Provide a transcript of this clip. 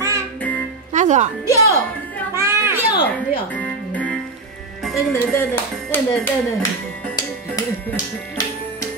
那什么？六。六六。等等等等等等等等。